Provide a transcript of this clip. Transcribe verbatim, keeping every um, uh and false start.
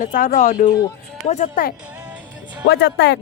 นะจ๊ะรอดูว่าจะแตก ว่าจะแตก